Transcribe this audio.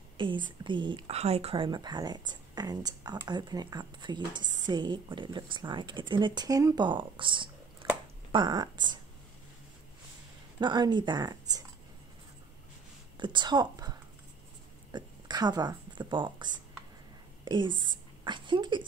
Is the HiChroma palette, and I'll open it up for you to see what it looks like. It's in a tin box, but not only that, the top, the cover of the box is, I think